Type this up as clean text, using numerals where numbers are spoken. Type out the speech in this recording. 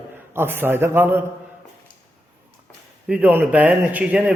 Az sayda qalıb. Videonu bəyənin ki, yenə.